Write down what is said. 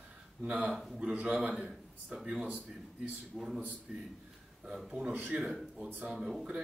Na ugrožavanje stabilnosti i sigurnosti puno šire od same Ukrajine.